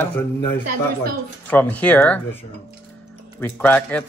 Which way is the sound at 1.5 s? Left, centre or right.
Centre.